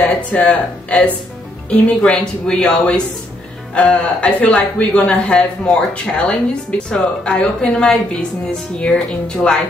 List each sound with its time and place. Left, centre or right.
0.0 s a woman's voice: centre